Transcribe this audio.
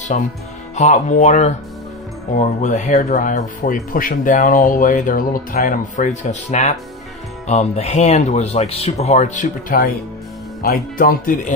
Some hot water or with a hairdryer before you push them down all the way. They're a little tight. I'm afraid it's going to snap. The hand was like super hard, super tight. I dunked it.